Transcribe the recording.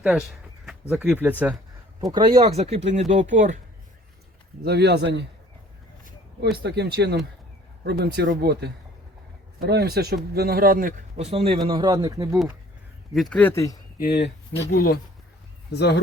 Теж закріпляться по краях, закріплені до опор, зав'язані. Ось таким чином робимо ці роботи. Стараємося, щоб виноградник, основний виноградник не був відкритий і не було загроз.